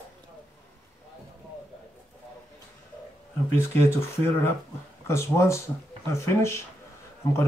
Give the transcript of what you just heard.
Don't be scared to fill it up, because once I finish, I'm going